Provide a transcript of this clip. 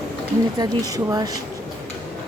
Netaji Subhash.